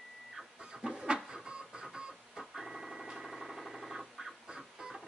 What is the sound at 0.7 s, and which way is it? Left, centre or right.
Vehicle, centre.